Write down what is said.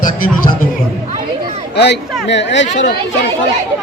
তাকে সাধন করবে। এই মেয়ে, এই সরো সরো সরো।